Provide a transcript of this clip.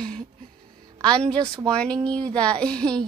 I'm just warning you that